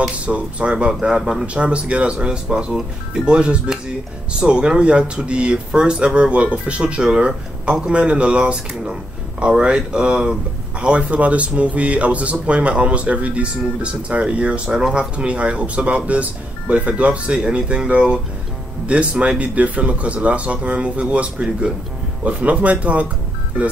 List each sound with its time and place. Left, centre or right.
0.2 s speech: right